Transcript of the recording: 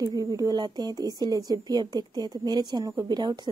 भी वीडियो लाते हैं, तो इसीलिए जब भी आप देखते हैं तो मेरे चैनल को विदाउट।